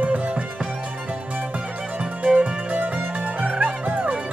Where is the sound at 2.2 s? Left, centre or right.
Right.